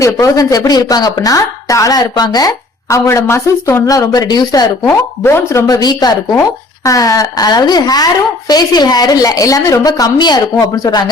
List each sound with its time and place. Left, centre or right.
0.0 s speech: left
2.9 s speech: left
3.8 s speech: left
4.9 s speech: left
5.6 s speech: left
6.4 s speech: left
10.2 s speech: left
10.6 s speech: left